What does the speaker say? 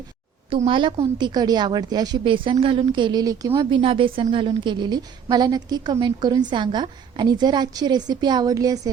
तुम्हाला कोणती कढी आवडते, अशी बेसन घालून केलेली किंवा बिना बेसन घालून केलेली, मला नक्की कमेंट करून सांगा. आणि जर आजची रेसिपी आवडली असेल.